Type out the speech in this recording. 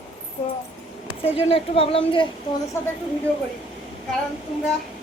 তো সেই জন্য একটু ভাবলাম যে তোমাদের সাথে একটু ভিডিও করি, কারণ তোমরা।